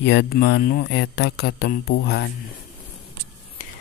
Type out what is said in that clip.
Yadmanu eta katempuhan.